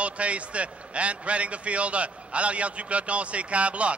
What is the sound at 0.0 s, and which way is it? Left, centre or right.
A man's voice, right.